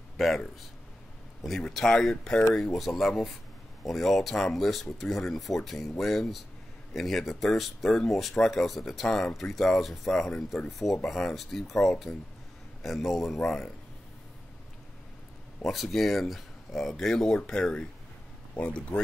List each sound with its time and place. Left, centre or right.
1.4 s speech: centre
15.6 s speech: centre